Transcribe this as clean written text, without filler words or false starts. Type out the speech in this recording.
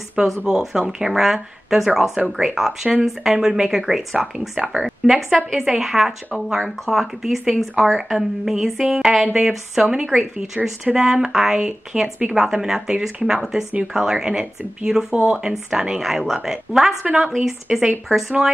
Disposable film camera. Those are also great options and would make a great stocking stuffer. Next up is a Hatch alarm clock. These things are amazing and they have so many great features to them. I can't speak about them enough. They just came out with this new color and it's beautiful and stunning. I love it. Last but not least is a personalized